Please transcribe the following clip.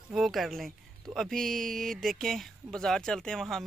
वो कर लें। तो अभी देखें, बाज़ार चलते हैं वहाँ।